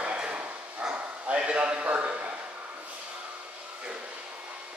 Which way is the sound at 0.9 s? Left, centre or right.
Right.